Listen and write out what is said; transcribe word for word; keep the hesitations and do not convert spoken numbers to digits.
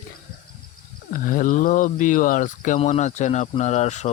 Hello viewers, কেমন আছেন আপনারা সবাই?